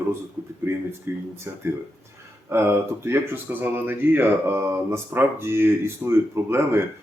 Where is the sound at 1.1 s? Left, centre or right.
Right.